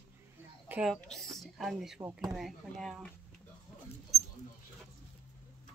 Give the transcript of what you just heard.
Cups. I'm just walking around for now.